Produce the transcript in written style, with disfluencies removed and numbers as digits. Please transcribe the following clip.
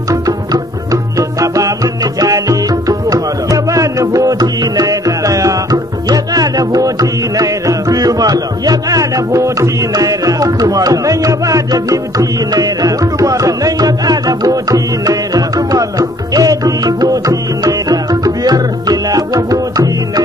Lissafa mini jali. To malam. Ya bani 40 naira. Ɗaya. Ya ƙara 40 naira. Biyu malam. Ya ƙara 40 naira. Uku malam. Sannan ya ba da 50 naira. Hudu malam. Sannan ya ƙara 40 naira. Hudu malam. AD 40 naira. Biyar. Gilago 40 naira.